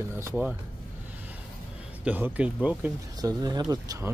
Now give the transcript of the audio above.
That's why. The hook is broken, so they have a ton.